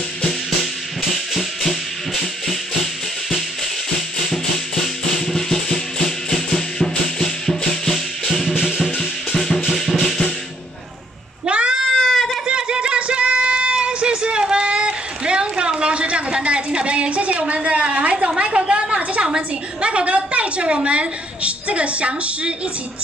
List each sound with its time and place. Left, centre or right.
1.1 s music: centre
8.5 s music: centre
9.3 s music: centre
11.4 s cat: right
11.8 s goat: centre
12.4 s music: right
18.4 s a sound: right